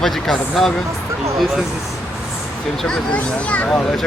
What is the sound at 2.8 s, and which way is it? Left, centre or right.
Speech, centre.